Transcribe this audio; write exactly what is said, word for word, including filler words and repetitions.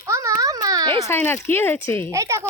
ও মা, ও মা। এই সাইনাজ, কি হয়েছে? এই দেখো।